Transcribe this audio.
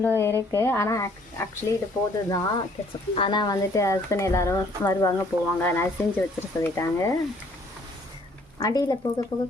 இருக்குது. ஆனால் ஆக்சுவலி இது போதும் தான். ஆனால் வந்துட்டு ஹஸ்பண்ட் எல்லோரும் வருவாங்க போவாங்க, அதனால் செஞ்சு வச்சுட்டு சொல்லிட்டாங்க. அடியில் போக போக.